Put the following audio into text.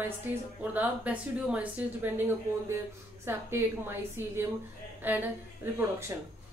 Mycetes or the Basidiomycetes depending upon their septate mycelium and reproduction.